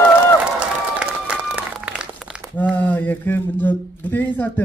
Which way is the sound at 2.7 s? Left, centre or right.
Left.